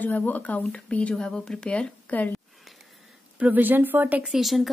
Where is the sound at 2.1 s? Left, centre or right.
Left.